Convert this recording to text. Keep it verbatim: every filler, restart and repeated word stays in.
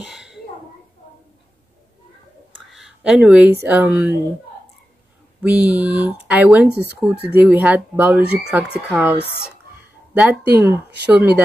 Anyways, um, we I went to school today. We had biology practicals. That thing showed me that.